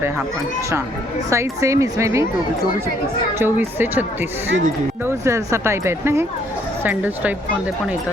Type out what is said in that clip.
आहे हा पण छान. साईज सेम इसमें भी? 24-36. 24 से 36. ये देखिए. सँडोज जैसा टाईप आहेत ना हे? सँडल्स टाईपमध्ये पण येतात.